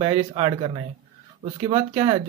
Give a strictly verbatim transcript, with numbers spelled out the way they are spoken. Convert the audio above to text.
बयालीस ऐड करना है। उसके बाद क्या है,